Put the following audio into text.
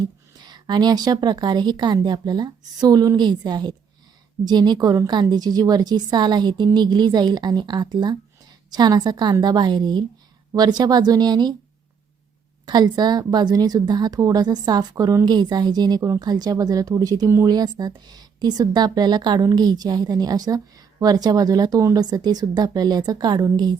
आणि अशा प्रकारे हे कांदे आपल्याला सोलून घ्यायचे आहेत, जेणेकरून कांद्याची जी वरची साल आहे ती निघली जाईल आणि आतला छान असा कांदा बाहेर येईल. वरच्या बाजूने आणि खालच्या बाजूने सुद्धा हा थोडासा साफ करून घ्यायचा आहे, जेणेकरून खालच्या बाजूला थोडीशी ती मुळे असतात ती सुद्धा आपल्याला काढून घ्यायची आहेत आणि असं वरच्या बाजूला तोंड असतं ते सुद्धा आपल्याला याचं काढून घ्यायचं.